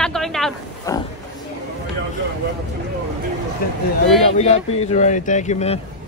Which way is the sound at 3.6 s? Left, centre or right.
Left.